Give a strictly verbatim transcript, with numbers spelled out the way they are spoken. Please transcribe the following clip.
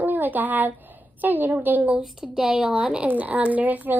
Like I have some little dangles today on, and um, they're just really